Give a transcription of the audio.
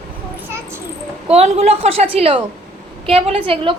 খোসা ছিল। কোনগুলো খোসা ছিল? কে বলেছে এগুলো?